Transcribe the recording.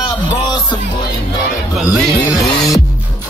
Boss, boy, you better believe it.